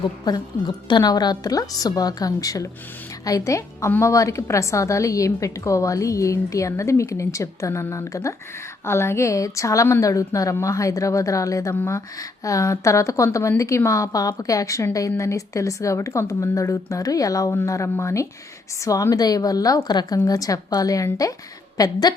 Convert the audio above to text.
గుప్త నవరాత్రుల శుభాకాంక్షలు. అయితే అమ్మవారికి ప్రసాదాలు ఏం పెట్టుకోవాలి ఏంటి అన్నది మీకు నేను చెప్తాను అన్నాను కదా. అలాగే చాలామంది అడుగుతున్నారమ్మా హైదరాబాద్ రాలేదమ్మా. తర్వాత కొంతమందికి మా పాపకి యాక్సిడెంట్ అయిందని తెలుసు కాబట్టి కొంతమంది అడుగుతున్నారు ఎలా ఉన్నారమ్మా అని. స్వామి దయ వల్ల ఒక రకంగా చెప్పాలి అంటే పెద్ద